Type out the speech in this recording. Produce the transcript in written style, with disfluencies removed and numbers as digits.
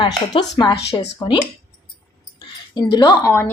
స్మాషర్తో smash చేసుకొని ఇందులో onion.